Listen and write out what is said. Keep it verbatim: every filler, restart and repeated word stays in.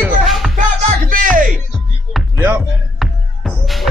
Pat McAfee! Yep.